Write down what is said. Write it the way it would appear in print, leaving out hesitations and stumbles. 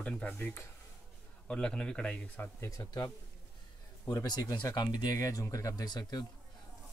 Cotton fabric और लखनवी कढ़ाई के साथ देख सकते हो आप। पूरे पे सीक्वेंस का काम भी दिया गया है, झूम करके आप देख सकते हो।